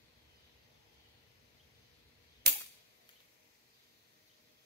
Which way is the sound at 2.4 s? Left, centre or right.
Right.